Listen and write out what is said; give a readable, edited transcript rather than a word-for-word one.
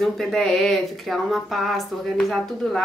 Um PDF, criar uma pasta, organizar tudo lá.